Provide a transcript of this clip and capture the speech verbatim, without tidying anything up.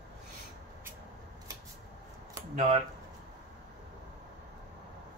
Not.